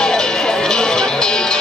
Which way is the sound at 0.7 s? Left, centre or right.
Centre.